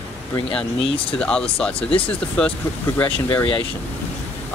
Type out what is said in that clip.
Bring our knees to the other side. So this is the first progression variation.